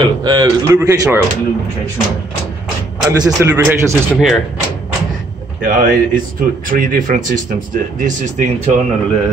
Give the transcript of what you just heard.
Lubrication oil. Lubrication oil. And this is the lubrication system here. Yeah, it's three different systems. This is the internal.